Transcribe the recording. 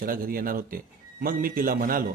घरी येणार होते. मग मी तिला म्हणालो.